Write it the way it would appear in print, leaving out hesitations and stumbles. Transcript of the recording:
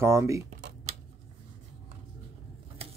Combi.